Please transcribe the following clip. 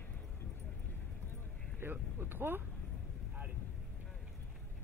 Et au 3. Allez.